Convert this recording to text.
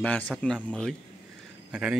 Ba sắt mới là cái.